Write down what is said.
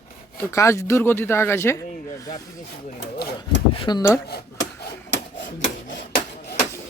তো কাজ দুর্গতিতে আগাছে, সুন্দর।